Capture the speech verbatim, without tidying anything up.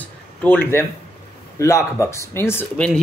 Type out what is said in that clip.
Told them, Lakh Bucks means when he.